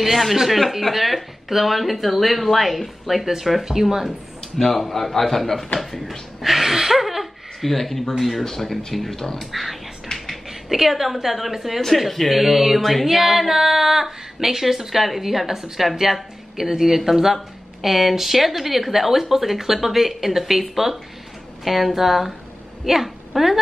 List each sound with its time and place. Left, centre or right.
0.0 s speech: centre
4.4 s a sound: centre
4.7 s speech: centre
6.4 s a sound: centre
7.7 s speech: centre
8.5 s speech: centre
9.4 s speech: centre
10.1 s a sound: centre
10.5 s a woman's voice: centre